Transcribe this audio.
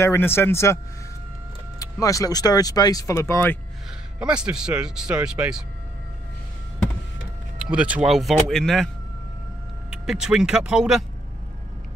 There in the centre. Nice little storage space, followed by a massive storage space with a 12 volt in there. Big twin cup holder.